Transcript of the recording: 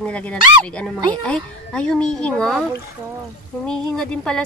Nilagyan ng tubig. Ano mga... Ay, humihinga. Humihinga din pala.